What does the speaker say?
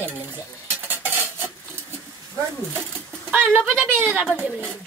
गर्मी। नपै त बेरेर।